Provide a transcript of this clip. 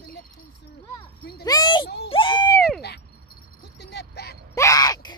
Right there! Put the net back. Back!